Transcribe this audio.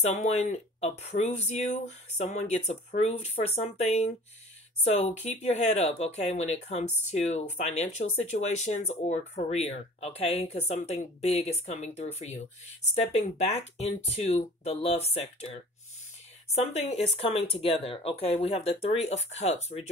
Someone approves you. Someone gets approved for something. So keep your head up, okay, when it comes to financial situations or career, okay, because something big is coming through for you. Stepping back into the love sector. Something is coming together, okay? We have the Three of Cups.